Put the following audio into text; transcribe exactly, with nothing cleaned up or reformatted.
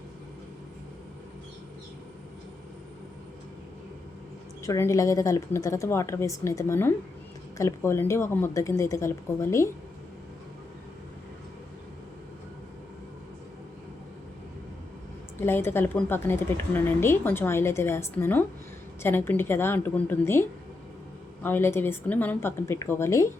చూడండి, ఇలాగైతే కలుపుకున్న తర్వాత వాటర్ వేసుకుని అయితే మనం కలుపుకోవాలండి. ఒక ముద్ద కింద అయితే కలుపుకోవాలి. ఇలా అయితే కలుపుకుని పక్కన అయితే పెట్టుకున్నానండి. కొంచెం ఆయిల్ అయితే వేస్తున్నాను. శనగపిండి కదా అంటుకుంటుంది. ఆయిల్ అయితే వేసుకుని మనం పక్కన పెట్టుకోవాలి.